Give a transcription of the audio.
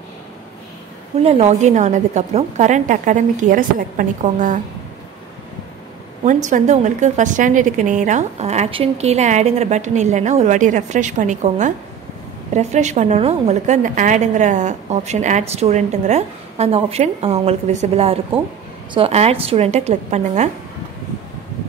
உள்ளே லாகின் ஆனதுக்கப்புறம் current academic இயரை select பண்ணிக்கோங்க. ஒன்ஸ் வந்து உங்களுக்கு ஃபஸ்ட் ஸ்டாண்டர்டுக்கு நேராக ஆக்ஷன் கீழே ஆடுங்கிற பட்டன் இல்லைன்னா ஒரு வாட்டி ரெஃப்ரெஷ் பண்ணிக்கோங்க. ரெஃப்ரெஷ் பண்ணணும் உங்களுக்கு அந்த ஆடுங்கிற ஆப்ஷன், ஆட் ஸ்டூடெண்ட்டுங்கிற அந்த ஆப்ஷன் உங்களுக்கு விசிபிளாக இருக்கும். ஸோ ஆட் ஸ்டூடெண்ட்டை கிளிக் பண்ணுங்கள்.